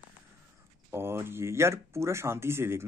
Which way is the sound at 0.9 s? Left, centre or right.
Right.